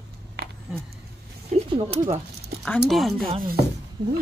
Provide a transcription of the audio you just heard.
핸드폰 놓고 봐. 안 돼, 안 돼.